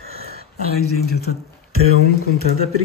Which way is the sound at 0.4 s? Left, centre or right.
Left.